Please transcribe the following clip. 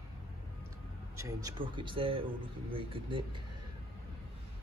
Chain sprockets there, all looking very good nick.